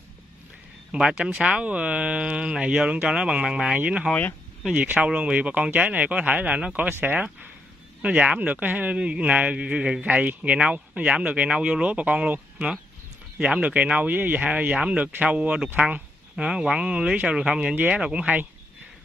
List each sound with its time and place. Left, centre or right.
0.9 s a man's voice: centre
17.7 s a man's voice: right